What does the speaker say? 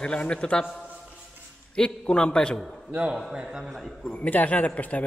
Sillä on nyt ikkunanpesu. Joo, vetää vielä ikkuna. Mitä näytäpä sitä.